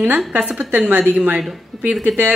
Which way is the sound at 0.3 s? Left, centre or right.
Right.